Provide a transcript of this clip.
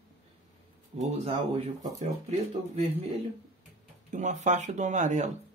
Vou usar hoje o papel preto, o vermelho e uma faixa do amarelo.